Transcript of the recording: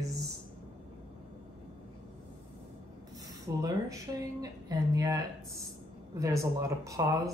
Flourishing, and yet there's a lot of pause.